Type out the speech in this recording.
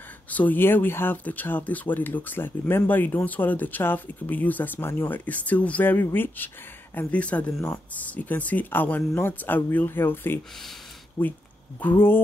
So here we have the chaff. This is what it looks like. Remember, you don't swallow the chaff. It could be used as manure. It's still very rich. And these are the nuts. You can see our nuts are real healthy. We grow.